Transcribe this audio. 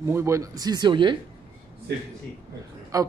Muy bueno. ¿Sí se oye? Sí.